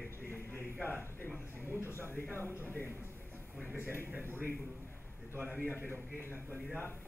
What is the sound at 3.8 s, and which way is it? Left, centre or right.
Speech, left.